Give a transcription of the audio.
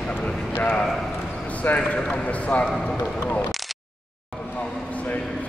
A living God, who sent your only Son into the world, the mouth of Saviors.